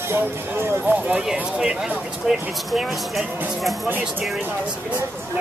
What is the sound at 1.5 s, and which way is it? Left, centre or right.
Speech, centre.